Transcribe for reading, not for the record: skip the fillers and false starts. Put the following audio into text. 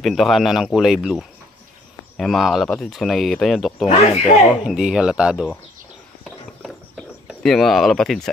Pintuhan na ng kulay blue. Ayan mga kalapatids, kung nakikita nyo, duktungan yan, pero hindi halatado. Yan mga kalapatids.